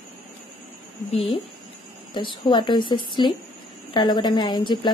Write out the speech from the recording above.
B, তাৰপিছত শোৱাটো হৈছে slip, তাৰ লগত আমি ING plus.